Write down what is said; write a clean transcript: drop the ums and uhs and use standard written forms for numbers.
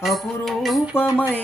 అపురూపమై.